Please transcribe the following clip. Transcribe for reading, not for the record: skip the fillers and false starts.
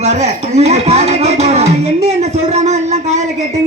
வர. எல்லாம் காதுல கேட்டு, என்ன என்ன சொல்றானோ எல்லாம் காதுல கேட்டு.